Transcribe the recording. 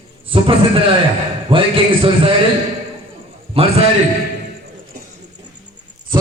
സുപ്രസിദ്ധരായ Vikings ഒരു സൈഡിൽ, മറുസൈഡിൽ.